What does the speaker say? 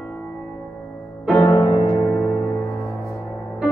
(no speech)